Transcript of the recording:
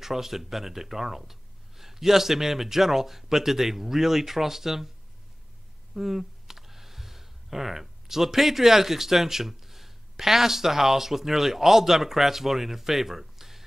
Trusted Benedict Arnold. Yes, they made him a general, but did they really trust him? All right. So the Patriotic Extension passed the House with nearly all Democrats voting in favor.